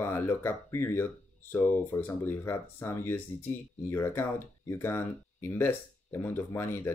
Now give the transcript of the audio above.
A lockup period. So for example, if you have some USDT in your account, you can invest the amount of money that